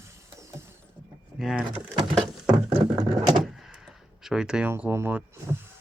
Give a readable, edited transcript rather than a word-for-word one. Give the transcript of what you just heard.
Yan. So ito yung kumot.